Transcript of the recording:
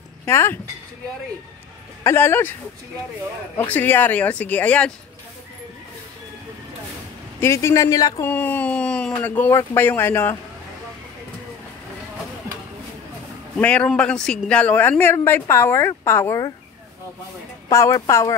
Ha? Auxiliary. Ano, ano? Auxiliary, oh. Auxiliary, oh, sige. Ayan. Tinitingnan nila kung nag-work ba yung ano. Meron bang signal o ano, meron ba yung power? Power? Power, power.